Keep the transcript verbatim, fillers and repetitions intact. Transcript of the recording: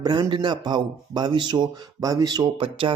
બ્રાન્ડના ભાવ બાવીસો, બાવીસો પચાસ.